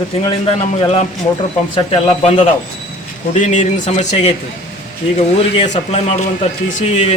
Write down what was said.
ತಿಂಗಳಿಂದ ನಮಗೆಲ್ಲ motor pump set ಎಲ್ಲ ಬಂದದಾವು. ಕುಡಿ ನೀರಿನ ಸಮಸ್ಯೆ ಆಗೈತಿ. ಈಗ ಊರಿಗೆ ಸಪ್ಲೈ ಮಾಡುವಂಥ TC.